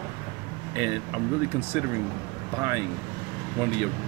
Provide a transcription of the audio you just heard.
And I'm really considering buying one of the